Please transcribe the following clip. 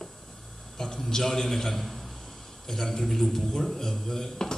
Pak ngjarjen e kanë përpilu bukur edhe.